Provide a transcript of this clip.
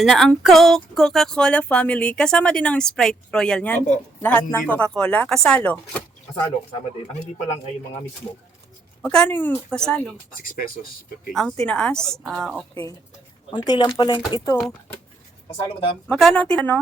Na ang Coke, Coca-Cola family, kasama din ang Sprite Royal niyan. Opo. Ang Lahat ng hindi Coca-Cola, kasalo. Kasalo, kasama din. Ang hindi pa lang ay mga mismo. Magkano yung kasalo? 6 pesos per case. Ang tinaas? Ah, okay. Unti lang pala yung ito. Kasalo, madam. Magkano ang ano?